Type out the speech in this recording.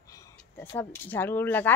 तो सब झाड़ू उड़ू लगा।